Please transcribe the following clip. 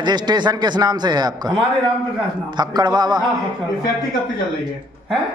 Registration किस नाम से है आपका? हमारे राम प्रकाश नाम। फक्कड़ बाबा। हाँ, फक्कड़। ये फैक्ट्री कब से चल रही है? है?